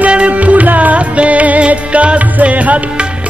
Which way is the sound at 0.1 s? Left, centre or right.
Right.